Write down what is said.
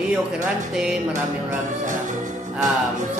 Leo Quirante, maraming maraming.